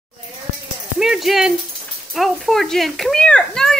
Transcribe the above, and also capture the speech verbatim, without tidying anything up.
Come here, Jen. Oh, poor Jen. Come here. No,